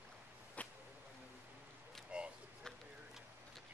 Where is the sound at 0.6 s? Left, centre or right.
Left.